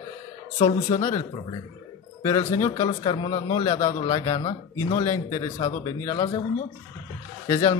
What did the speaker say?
Solucionar el problema. Pero el señor Carlos Carmona no le ha dado la gana y no le ha interesado venir a la reunión. Que realmente